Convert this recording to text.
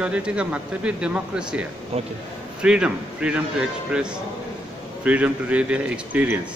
का मतलब ही डेमोक्रेसी है। Freedom, freedom to express, freedom to really experience.